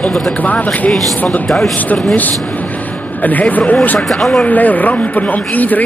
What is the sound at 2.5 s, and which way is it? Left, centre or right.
Vehicle, left.